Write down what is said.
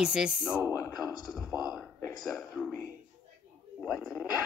Jesus. No one comes to the Father except through me. What?